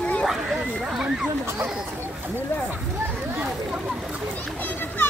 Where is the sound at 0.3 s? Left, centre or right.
Centre.